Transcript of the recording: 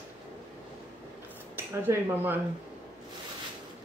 I changed my mind.